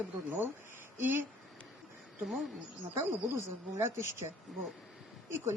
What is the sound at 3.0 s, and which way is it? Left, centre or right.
Speech, right.